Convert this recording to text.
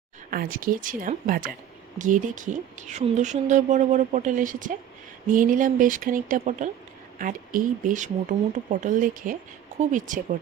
আজ গিয়েছিলাম বাজার, গিয়ে দেখি কি সুন্দর সুন্দর বড় বড় পটল এসেছে। নিয়ে নিলাম বেশ খানিকটা পটল। আর এই বেশ মোটো মোটো পটল দেখে খুব ইচ্ছে করছে।